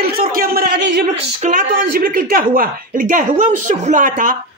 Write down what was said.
لتركيا أمي غادي نجيب لك الشوكولاتة وغنجيب لك القهوة، القهوة والشوكولاته.